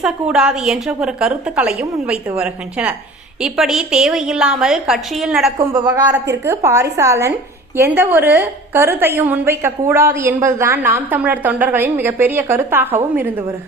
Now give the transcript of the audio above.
பேசக்கூடாது என்ற ஒரு கருத்துக்களையும் முன்வைத்து வருகின்றனர். இப்படி தேவையில்லாமல் கட்சியில் நடக்கும் விவகாரத்திற்கு பாரிசாலன் எந்த ஒரு கருத்தையும் முன்வைக்க கூடாது என்பதுதான் நாம் தமிழர் தொண்டர்களின் மிகப்பெரிய கருத்தாகவும் இருந்து வருகிறது.